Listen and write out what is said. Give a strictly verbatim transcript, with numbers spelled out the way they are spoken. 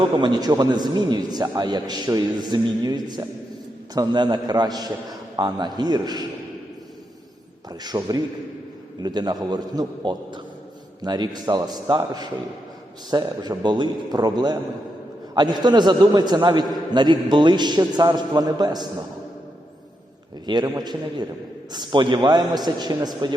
Роком нічого не змінюється, а якщо і змінюється, то не на краще, а на гірше. Пройшов рік, людина говорить: ну от, на рік стала старшою, все вже болить, проблеми. А ніхто не задумається навіть на рік ближче Царства Небесного. Віримо чи не віримо? Сподіваємося чи не сподіваємося?